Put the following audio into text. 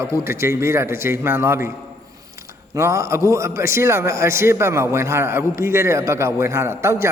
အခုတစ်ကြိမ်ပေးတာတစ်ကြိမ်မှန်သွားပြီနော်။အခုအရှိလာမဲ့အရှိဘက်မှာဝင်ထားတာအခုပြီးခဲ့တဲ့အပတ်ကဝင်ထားတာတောက်ကြ။